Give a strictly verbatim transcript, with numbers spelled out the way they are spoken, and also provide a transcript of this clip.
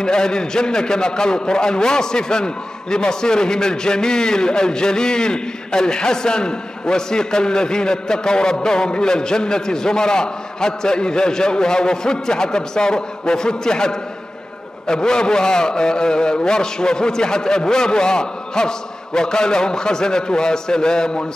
أهل الجنة كما قال القرآن واصفا لمصيرهم الجميل الجليل الحسن: وسيق الذين اتقوا ربهم إلى الجنة زمرا حتى إذا جاءوها وفتحت أبصار وفتحت أبوابها ورش وفتحت أبوابها حفص وقال لهم خزنتها سلام.